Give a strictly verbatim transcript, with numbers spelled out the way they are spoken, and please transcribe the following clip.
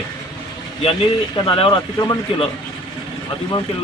यांनी त्या नाल्यावर अतिक्रमण केलं. अतिक्रमण केलं.